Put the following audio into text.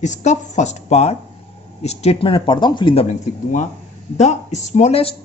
इसका first part statement में पढ़ता हूं, fill in the blanks लिख दूंगा। The smallest